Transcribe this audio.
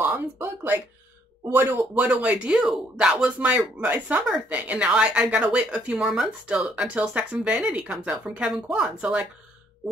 Wong's book? Like, what do I do? That was my summer thing. And now I gotta wait a few more months still until Sex and Vanity comes out from Kevin Kwan. So like,